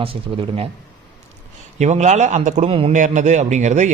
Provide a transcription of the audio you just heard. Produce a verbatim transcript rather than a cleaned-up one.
பதிவிடுங்க. இவங்களால் அந்த குடும்பம் முன்னேறினது அப்படிங்கிறது.